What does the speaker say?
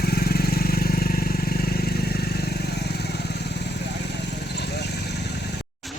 (no speech)